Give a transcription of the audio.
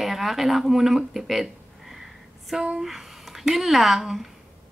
Pera. Kailangan ko muna magtipid. So, yun lang.